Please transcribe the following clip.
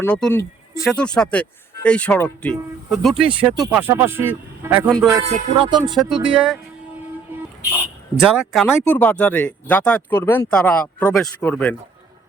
নতুন সেতুর সাথে এই সড়কটি, তো দুটি সেতু পাশাপাশি এখন রয়েছে। পুরাতন সেতু দিয়ে যারা কানাইপুর বাজারে যাতায়াত করবেন তারা প্রবেশ করবেন।